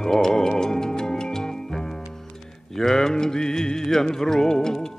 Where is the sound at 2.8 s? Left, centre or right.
Centre.